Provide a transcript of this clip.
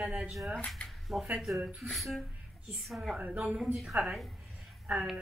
Managers, mais en fait tous ceux qui sont dans le monde du travail.